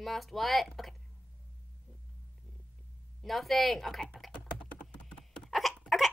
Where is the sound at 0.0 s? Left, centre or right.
Centre.